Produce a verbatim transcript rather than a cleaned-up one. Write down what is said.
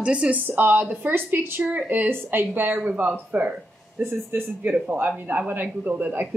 This is uh, the first picture is a bear without fur. This is this is beautiful. I mean, I, when I googled it, I could.